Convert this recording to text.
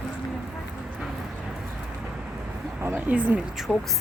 Ama İzmir'i çok.